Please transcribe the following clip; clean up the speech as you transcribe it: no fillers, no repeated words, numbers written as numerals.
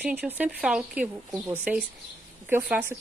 Gente, eu sempre falo que com vocês, o que eu faço.